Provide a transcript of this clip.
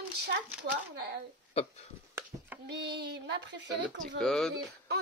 Chaque quoi. Hop. Mais ma préférée qu'on va ouvrir.